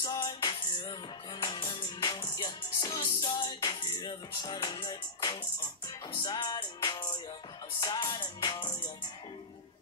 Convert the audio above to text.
If you ever gonna let me know, yeah. Suicide if you ever try to let go. I'm sad, I know, yeah. I'm sad, I know, yeah.